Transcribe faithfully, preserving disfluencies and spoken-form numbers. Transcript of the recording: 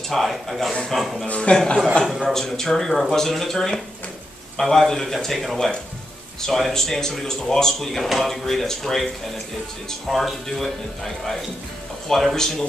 Tie, I got one compliment already. Whether I was an attorney or I wasn't an attorney, my livelihood got taken away. So I understand somebody goes to law school, you get a law degree, that's great, and it, it's, it's hard to do it, and I, I applaud every single